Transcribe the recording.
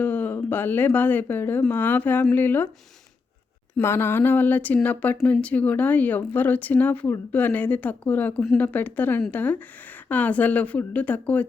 భలే బాధ అయిపోయాడు. మా ఫ్యామిలీలో మా నాన్న వల్ల చిన్నప్పటి నుంచి కూడా ఎవరు వచ్చినా ఫుడ్ అనేది తక్కువ రాకుండా పెడతారంట. అసలు ఫుడ్ తక్కువ.